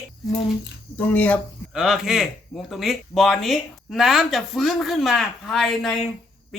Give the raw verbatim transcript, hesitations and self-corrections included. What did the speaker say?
มุมตรงนี้ครับ โอเค มุมตรงนี้ บ่อนี้น้ำจะฟื้นขึ้นมาภายใน